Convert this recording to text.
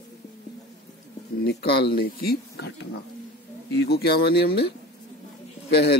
निकालने की घटना। ई को क्या मानी हमने? पहल।